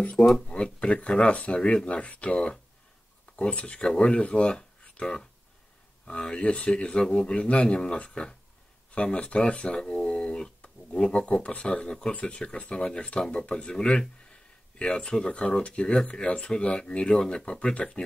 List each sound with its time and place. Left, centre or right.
0.0 s speech: left